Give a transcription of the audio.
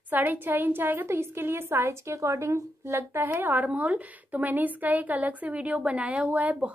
6.5 inch आएगा। तो इसके लिए साइज के अकॉर्डिंग लगता है आर्म होल। तो मैंने इसका एक अलग से वीडियो बनाया हुआ है, बहुत।